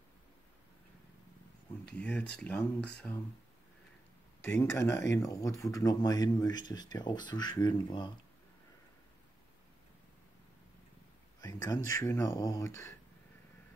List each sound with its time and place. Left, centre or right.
2.0 s speech: centre
4.4 s speech: centre
11.4 s a sound: centre
12.0 s speech: centre